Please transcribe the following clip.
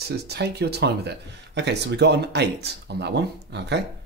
Take your time with it. Okay, so we got an 8 on that one. Okay.